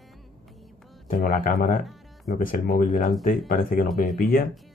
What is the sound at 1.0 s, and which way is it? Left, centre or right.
Speech, left.